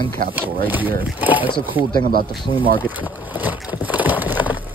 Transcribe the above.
Capsule right here. That's a cool thing about the flea market.